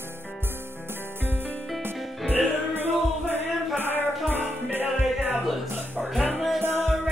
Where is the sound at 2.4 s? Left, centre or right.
Right.